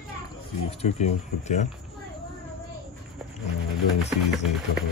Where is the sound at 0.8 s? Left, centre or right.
Centre.